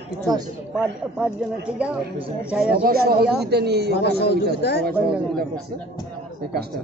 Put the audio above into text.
পাঁচজনের থেকে সবার সহযোগিতা নিয়ে, সহযোগিতা করছে এই কাজটা।